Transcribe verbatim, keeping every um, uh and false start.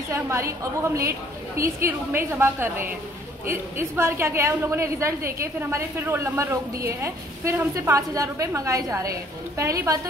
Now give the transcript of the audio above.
है हमारी और वो हम लेट फीस के रूप में जमा कर रहे हैं। इस बार क्या किया है उन लोगों ने, रिजल्ट देके फिर हमारे फिर रोल नंबर रोक दिए हैं, फिर हमसे पाँच हज़ार रुपये मंगाए जा रहे हैं। पहली बात तो।